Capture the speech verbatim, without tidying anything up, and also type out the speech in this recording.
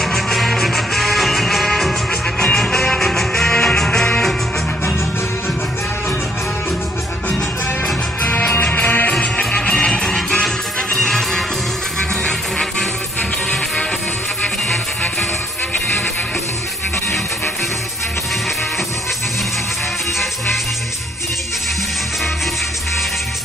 (no speech)